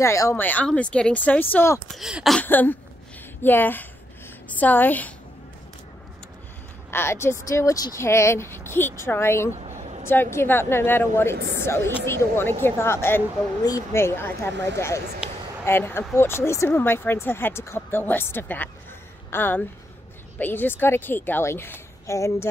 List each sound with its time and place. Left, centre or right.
0.0 s speech: left
0.4 s speech: left
0.7 s a woman's voice: centre
6.9 s speech: left
7.4 s a woman's voice: left
22.0 s speech: left